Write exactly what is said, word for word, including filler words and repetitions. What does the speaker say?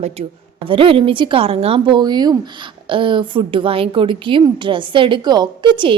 പറ്റൂ. അവരൊരുമിച്ച് കറങ്ങാൻ പോവുകയും ഫുഡ് വാങ്ങിക്കൊടുക്കുകയും ഡ്രസ്സ് എടുക്കുകയും ഒക്കെ ചെയ്യും.